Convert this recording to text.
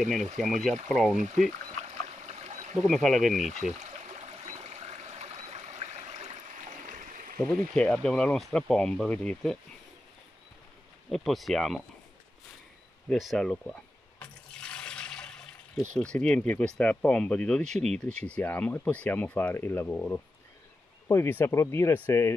Almeno siamo già pronti. Ma come fa la vernice? Dopodiché abbiamo la nostra pompa, vedete, e possiamo versarlo qua. Adesso si riempie questa pompa di 12 litri, ci siamo e possiamo fare il lavoro. Poi vi saprò dire se